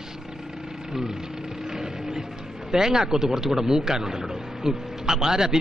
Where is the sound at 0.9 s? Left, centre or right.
Centre.